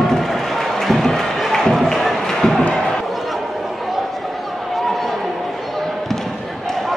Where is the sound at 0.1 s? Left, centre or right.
Centre.